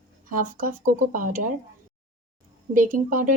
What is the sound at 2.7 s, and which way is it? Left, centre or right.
Speech, right.